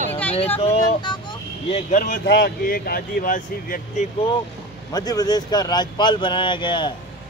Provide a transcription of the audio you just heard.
हमें तो ये गर्व था कि एक आदिवासी व्यक्ति को मध्य प्रदेश का राज्यपाल बनाया गया है।